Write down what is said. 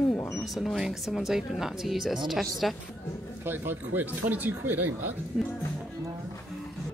One. That's annoying because someone's opened that to use it as a tester. 35 quid. 22 quid, ain't that?